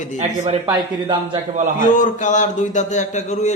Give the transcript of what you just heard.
একেবারে পাইকারি দাম যাকে বলা হয়। পিওর কালার, দুই দাঁতে একটা গরু।